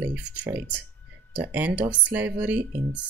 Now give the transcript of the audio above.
Slave trade. The end of slavery in